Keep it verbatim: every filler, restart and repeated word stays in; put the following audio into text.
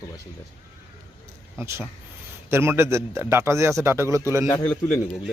বাসিন্দা। আচ্ছা, এর মধ্যে ডাটা যে আছে, ডাটাগুলো তুলে নিন। ডাটাগুলো তুলে নেবো ওগুলো।